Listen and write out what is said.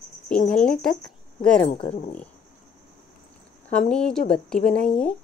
पिघलने तक गर्म करूँगी। हमने ये जो बत्ती बनाई है।